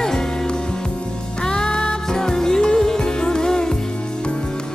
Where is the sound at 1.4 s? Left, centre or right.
Centre.